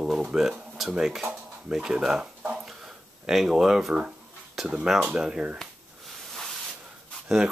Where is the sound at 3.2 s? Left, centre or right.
Centre.